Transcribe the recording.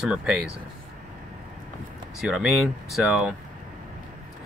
Pays it. See what I mean? So.